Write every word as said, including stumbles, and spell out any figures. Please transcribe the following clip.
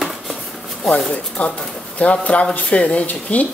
Olha, velho, ah, tá. Tem uma trava diferente aqui.